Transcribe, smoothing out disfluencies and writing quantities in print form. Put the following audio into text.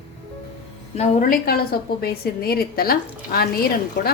ನಾವು ಹುರುಳಿಕಾಳು ಸೊಪ್ಪು ಬೇಯಿಸಿದ ನೀರಿತ್ತಲ್ಲ, ಆ ನೀರನ್ನು ಕೂಡ.